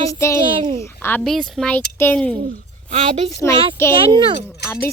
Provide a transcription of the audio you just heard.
10. Abhi's mic 10. Abhi's mic 10. Abhi's.